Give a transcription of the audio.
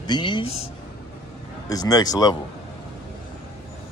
These is next level.